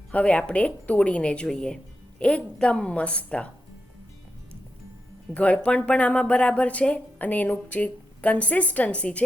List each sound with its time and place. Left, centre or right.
0.1 s speech: centre
5.3 s speech: centre